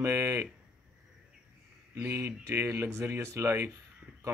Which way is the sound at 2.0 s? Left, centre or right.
Right.